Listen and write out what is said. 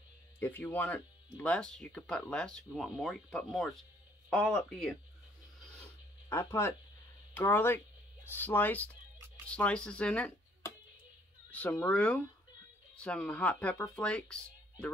If you want it less, you could put less. If you want more, you could put more. It's all up to you. I put garlic slices in it, some roux, some hot pepper flakes. The